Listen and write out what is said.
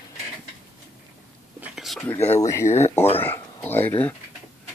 Take a screwdriver here or a lighter.